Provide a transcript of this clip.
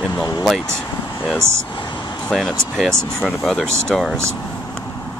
In the light as planets pass in front of other stars.